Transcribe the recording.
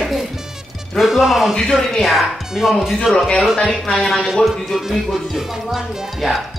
Ruth, lo ngomong jujur ini ya. Ini ngomong jujur lo, kayak lo tadi nanya-nanya gue jujur, ini gue jujur. Allah ya. Ya.